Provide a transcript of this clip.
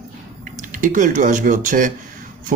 Equal to আসবে হচ্ছে।